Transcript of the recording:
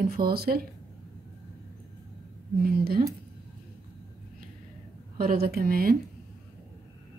فاصل من ده، خرزة كمان.